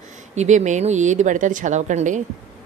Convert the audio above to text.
ఇవే మెయిన్, ఏది పడితే అది చదవకండి.